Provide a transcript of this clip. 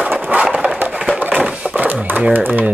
And here